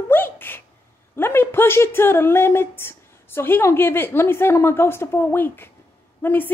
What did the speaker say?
Week. Let me push it to the limit. So he gonna give it, let me Salem Augusta for a week. Let me see.